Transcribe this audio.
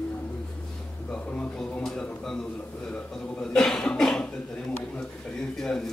De todas formas, todos vamos a ir aportando de las cuatro cooperativas que formamos parte, tenemos una experiencia en